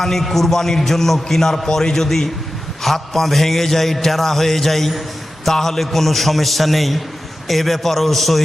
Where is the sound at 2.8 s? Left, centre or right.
Centre.